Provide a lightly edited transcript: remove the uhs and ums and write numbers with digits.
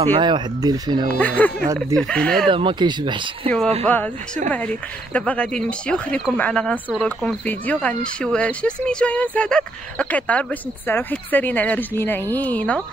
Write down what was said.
معايا واحد الدلفين، هو هاد الدلفين هذا ما كيشبعش. ايوا باز حشومه عليك. دابا غادي نمشيو، خليكم معنا غنصوروا لكم فيديو. غنمشيو شنو سميتو يونس هذاك القطار باش نتساراو، حيت تسالينا على رجلينا عيينا.